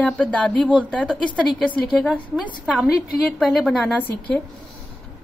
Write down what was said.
यहाँ पे दादी बोलता है, तो इस तरीके से लिखेगा। Means family tree एक पहले बनाना सीखे।